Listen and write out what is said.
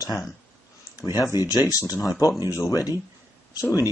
Tan. We have the adjacent and hypotenuse already, so we need